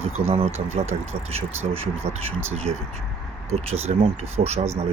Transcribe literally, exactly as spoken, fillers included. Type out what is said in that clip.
Wykonano tam w latach dwa tysiące ósmym dwa tysiące dziewiątym. Podczas remontu Fosza znaleziono.